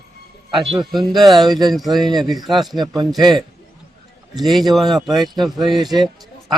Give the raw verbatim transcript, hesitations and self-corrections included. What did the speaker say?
આટલું સુંદર આયોજન કરીને વિકાસને પંથે લઈ જવાના પ્રયત્નો કરીએ છીએ.